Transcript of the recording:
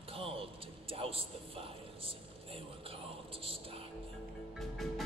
Called to douse the fires. They were called to start them.